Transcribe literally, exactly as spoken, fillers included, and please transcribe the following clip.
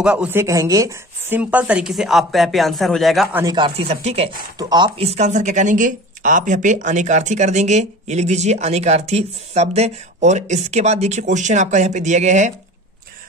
होगा उसे कहेंगे। सिंपल तरीके से आपका यहाँ पे आंसर हो जाएगा अनेकार्थी शब्द, ठीक है। तो आप इसका आंसर क्या करेंगे, आप यहाँ पे अनेकार्थी कर देंगे, ये लिख दीजिए अनेकार्थी शब्द। और इसके बाद देखिए क्वेश्चन आपका यहाँ पे दिया गया है।